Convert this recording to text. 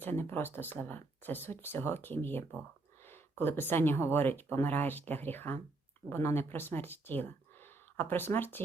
Це не просто слова, це суть всього, ким є Бог. Коли Писання говорить «помираєш для гріха», воно не про смерть тіла, а про смерть.